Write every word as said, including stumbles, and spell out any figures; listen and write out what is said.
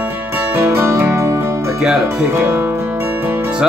I gotta pick up.